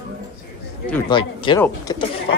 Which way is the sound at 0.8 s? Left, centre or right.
Centre.